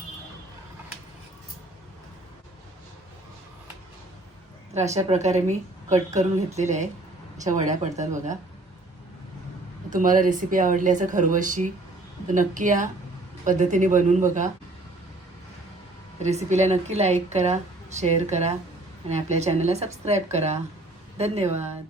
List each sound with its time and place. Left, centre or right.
4.7 s a woman's voice: right
9.9 s a woman's voice: right
16.2 s a woman's voice: right